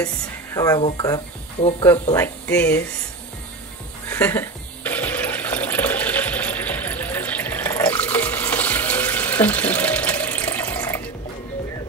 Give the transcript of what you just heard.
This is how I woke up. Woke up like this. Okay.